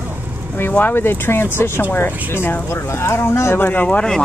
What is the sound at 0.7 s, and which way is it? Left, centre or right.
Speech, left.